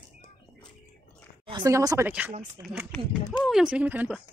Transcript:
Chwng yango sokpai laikha. Oh, yang simi himwi phaimani pura.